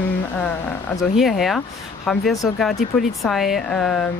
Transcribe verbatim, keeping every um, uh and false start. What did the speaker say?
Also hierher haben wir sogar die Polizei äh,